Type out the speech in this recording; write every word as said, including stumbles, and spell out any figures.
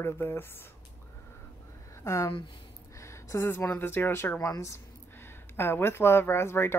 Of this. Um, so this is one of the zero sugar ones. Uh, with love, raspberry.